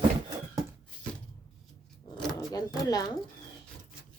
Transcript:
Ganito lang.